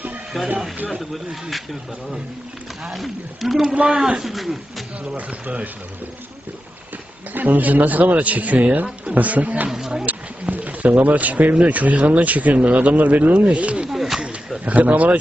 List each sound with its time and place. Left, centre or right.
0.4 s speech: centre
3.4 s speech: centre
3.8 s speech: right
4.2 s speech: centre
5.1 s speech: right
7.3 s speech: right
9.6 s speech: centre
10.1 s a sound: right
11.6 s speech: right
13.3 s speech: right
13.9 s a sound: centre
14.6 s speech: right